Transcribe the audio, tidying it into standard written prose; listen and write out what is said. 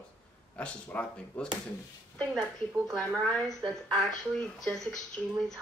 That's just what I think. Let's continue. Thing that people glamorize that's actually just extremely